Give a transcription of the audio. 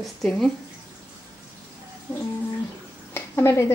ತೋರಿಸ್ತೀನಿ. ಆಮೇಲೆ ಇದು.